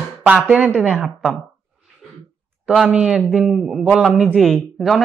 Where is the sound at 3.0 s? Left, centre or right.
Centre.